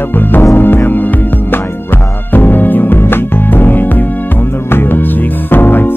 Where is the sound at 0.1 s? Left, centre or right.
Left.